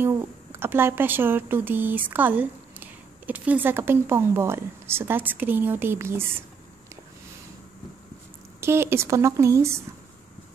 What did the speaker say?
You apply pressure to the skull, it feels like a ping pong ball. So that's craniotabes. K is for knock knees.